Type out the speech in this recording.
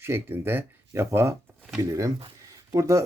Şeklinde yapabilirim. Burada.